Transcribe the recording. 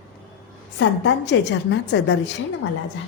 संतांच्या चरणाचं दर्शन मला झालं.